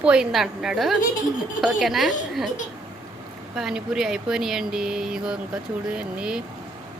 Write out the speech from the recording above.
పోయింది అంటున్నాడు. ఓకేనా? పానీపూరి అయిపోయినాయండి. ఇగో ఇంకా చూడు అన్నీ.